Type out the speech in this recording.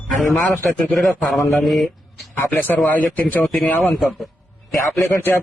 आणि महाराष्ट्रातील ब्रिडर फार्मरला मी आपल्या सर्व आयोजक टीमच्या वतीने आवाहन करतो की आपल्याकडच्या.